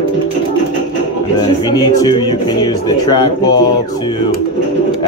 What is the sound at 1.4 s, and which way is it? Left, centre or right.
Speech, centre.